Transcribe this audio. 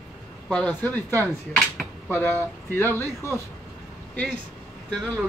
Para hacer distancia, para tirar lejos, es tenerlo.